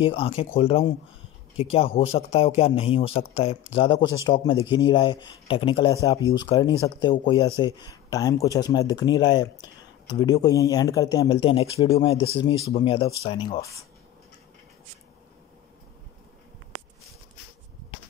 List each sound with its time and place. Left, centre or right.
0.0 s speech: left